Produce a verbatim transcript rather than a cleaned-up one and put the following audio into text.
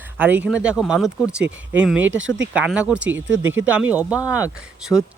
আর এইখানে দেখো মানত করছে, এই মেয়েটা সত্যি কান্না করছে, এ তো দেখে তো আমি অবাক সত্যি।